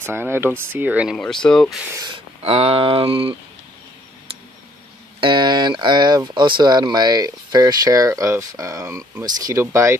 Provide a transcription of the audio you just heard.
Sign, I don't see her anymore. So, and I have also had my fair share of mosquito bite.